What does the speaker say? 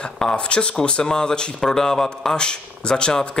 A v Česku se má začít prodávat až začátkem